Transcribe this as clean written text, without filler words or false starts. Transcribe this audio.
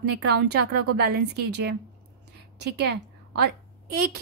अपने क्राउन चक्र को बैलेंस कीजिए, ठीक है। और एक